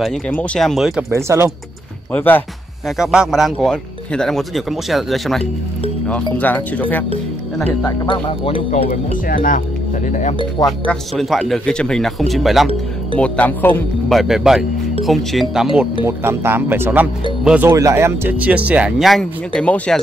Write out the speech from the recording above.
Về những cái mẫu xe mới cập bến salon mới về. Nên các bác mà đang có, hiện tại đang có rất nhiều các mẫu xe đây xem này. Đó, không gian chưa cho phép. Nên là hiện tại các bác mà đang có nhu cầu về mẫu xe nào thì liên hệ em qua các số điện thoại được ghi trên hình là 0975 180 777, 0981 188 765. Vừa rồi là em sẽ chia sẻ nhanh những cái mẫu xe.